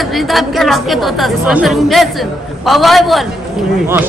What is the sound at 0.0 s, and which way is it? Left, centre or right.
Speech, centre.